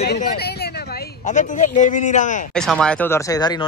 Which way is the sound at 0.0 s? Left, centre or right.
Left.